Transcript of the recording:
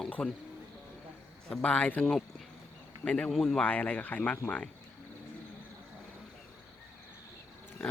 องคน สบายสงบ ไม่ได้วุ่นวายอะไรกับใครมากมาย